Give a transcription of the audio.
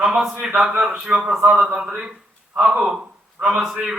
Brahmashri doctor Shivaprasad ತಂತ್ರಿ ಹಾಗೂ ಬ್ರಹ್ಮಶ್ರೀ.